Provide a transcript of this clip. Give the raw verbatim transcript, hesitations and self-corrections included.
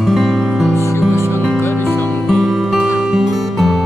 Shivshankar Shambho.